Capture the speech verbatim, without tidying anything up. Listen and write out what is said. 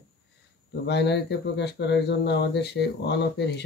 তো বাইনারিতে প্রকাশ করার জন্য আমাদের সেই অন অফের হিসাব।